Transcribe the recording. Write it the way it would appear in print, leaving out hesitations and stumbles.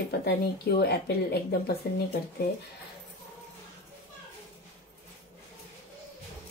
पता नहीं क्यों एप्पल एकदम पसंद नहीं करते।